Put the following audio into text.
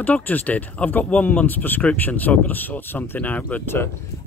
The doctors did. I've got 1 month's prescription, so I've got to sort something out, but.